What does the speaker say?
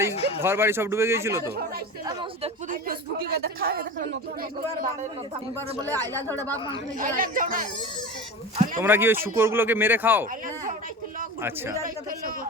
এই ঘর বাড়ি সব ডুবে গিয়েছিল তো? তোমরা কি ওই শুকরগুলোকে মেরে খাও? আচ্ছা।